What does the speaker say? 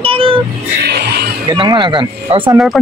Gendong mana kan? Oh, sandal.